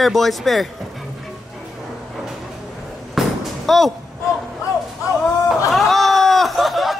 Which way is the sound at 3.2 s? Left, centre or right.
Centre.